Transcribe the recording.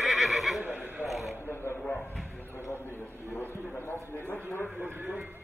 On vient d'avoir présenter aussi, maintenant c'est.